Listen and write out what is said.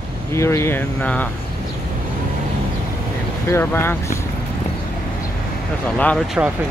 Erie and Fairbanks. There's a lot of traffic.